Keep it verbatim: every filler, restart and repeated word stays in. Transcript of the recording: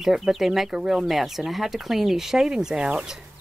They're, but they make a real mess, and I have to clean these shavings out.